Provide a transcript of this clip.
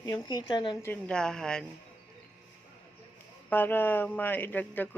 Yung kita ng tindahan para maidagdag ko.